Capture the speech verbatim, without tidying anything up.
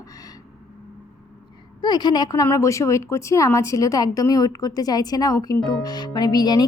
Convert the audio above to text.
তো এখানে এখন আমরা বসে ওয়েট করছি। আমার ছেলে তো একদমই ওয়েট করতে চাইছে না, ও কিন্তু মানে বিরিয়ানি।